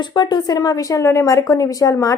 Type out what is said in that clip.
Pushpa 2 cinema విషయంలోనే మరికొన్ని విషయాలు.